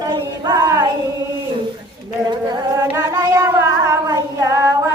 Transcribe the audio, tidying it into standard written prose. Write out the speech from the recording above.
बाई, लग्नाला यावा वैया.